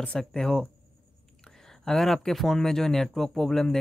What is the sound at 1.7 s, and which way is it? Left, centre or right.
Speech, centre.